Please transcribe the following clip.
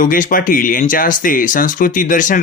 योगेश पाटील यांच्या हस्ते संस्कृती दर्शन.